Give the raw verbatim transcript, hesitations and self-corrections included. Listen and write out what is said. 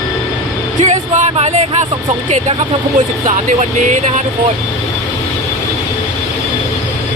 คิว เอส วาย หมายเลข ห้าสองสองเจ็ด นะครับทำขบวน สิบสาม ในวันนี้นะฮะทุกคน